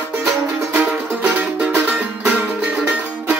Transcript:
(no speech)